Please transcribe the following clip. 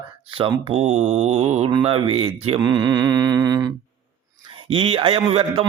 సంపూర్ణ వేద్యం. ఈ అయం వ్యర్థం.